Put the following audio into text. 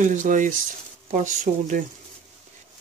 Вылезла из посуды.